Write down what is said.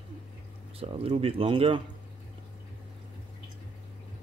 So a little bit longer.